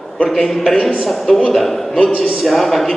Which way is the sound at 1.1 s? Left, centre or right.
Centre.